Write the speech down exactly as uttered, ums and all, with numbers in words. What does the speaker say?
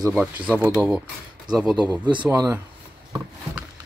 Zobaczcie, zawodowo, zawodowo wysłane.